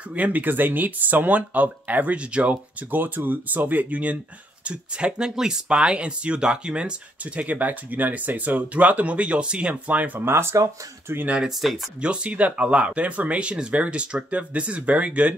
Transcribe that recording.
Him because they need someone of average Joe to go to Soviet Union to technically spy and steal documents to take it back to the United States. So throughout the movie, you'll see him flying from Moscow to the United States. You'll see that a lot. The information is very destructive. This is very good.